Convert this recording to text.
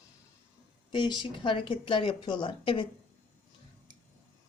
Değişik hareketler yapıyorlar. Evet.